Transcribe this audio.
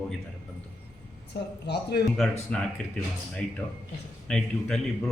ಹೋಗಿದ್ದಾರೆ ಬಂದು. ಸರ್, ರಾತ್ರಿ ಗಾರ್ಡ್ಸ್ನ ಹಾಕಿರ್ತೀವಿ ನಾವು ನೈಟು. ನೈಟ್ ಡ್ಯೂಟಲ್ಲಿ ಇಬ್ಬರು.